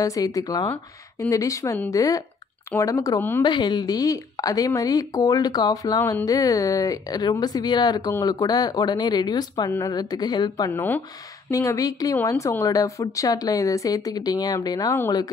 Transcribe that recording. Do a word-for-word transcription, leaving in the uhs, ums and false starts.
சேர்த்துக்கலாம். இந்த டிஷ் வந்து உடம்புக்கு ரொம்ப ஹெல்தி. அதே மாதிரி கோல்டு காஃப்லாம் வந்து ரொம்ப சிவியராக இருக்கவங்களுக்கு கூட உடனே ரெடியூஸ் பண்ணுறதுக்கு ஹெல்ப் பண்ணும். நீங்கள் வீக்லி ஒன்ஸ் உங்களோட ஃபுட் சார்ட்டில் இதை சேர்த்துக்கிட்டீங்க அப்படின்னா உங்களுக்கு.